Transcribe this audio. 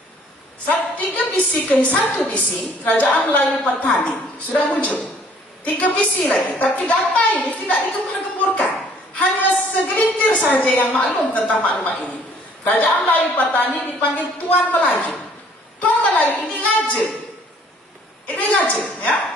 3 BC ke 1 BC, Kerajaan Melayu Patani sudah wujud. 3 BC lagi, tapi data ini tidak digembar-gemburkan. Hanya segelintir sahaja yang maklum tentang maklumat ini. Kerajaan Melayu Patani dipanggil Tuan Melayu. Tuan Melayu ini raja. Ini raja, ya.